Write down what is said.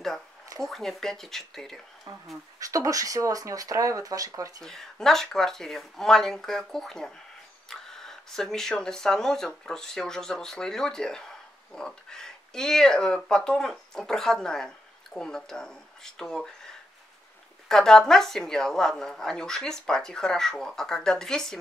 Да, кухня 5,4. Угу. Что больше всего вас не устраивает в вашей квартире? В нашей квартире маленькая кухня, совмещенный санузел, просто все уже взрослые люди. Вот. И потом проходная комната, что когда одна семья, ладно, они ушли спать, и хорошо, а когда две семьи,